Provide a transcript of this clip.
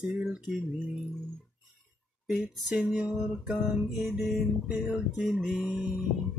Kini Pit Senyor kang Eden Field kini.